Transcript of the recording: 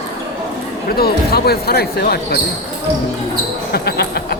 그래도 4부에서 살아있어요, 아직까지.